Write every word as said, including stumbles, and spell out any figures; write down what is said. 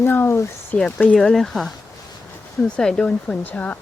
เน่าเสียไปเยอะเลยค่ะ สงสัยโดนฝนชะ